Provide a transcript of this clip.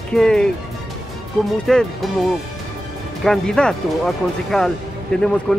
Que como usted, como candidato a concejal, tenemos con